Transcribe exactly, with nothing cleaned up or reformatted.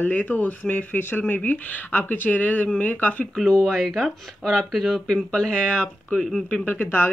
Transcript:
ले तो उसमें फेशियल में भी आपके चेहरे में काफ़ी ग्लो आएगा और आपके जो पिंपल है, आपको पिंपल के दाग।